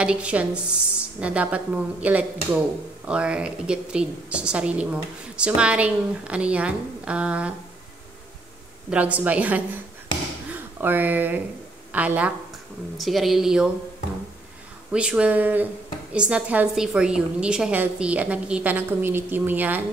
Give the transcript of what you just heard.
Addictions na dapat mong i-let go or i-get rid sa sarili mo. So, maaaring, ano yan, drugs ba yan? Or alak, sigarilyo, no? Which is not healthy for you. Hindi siya healthy at nakikita ng community mo yan.